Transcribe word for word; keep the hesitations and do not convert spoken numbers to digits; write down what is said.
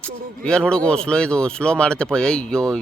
ಏನು ಹುಡುಗು ಸ್ಲೋ ಇದು, ಸ್ಲೋ ಮಾಡುತ್ತೆಪ್ಪ. ಅಯ್ಯೋ.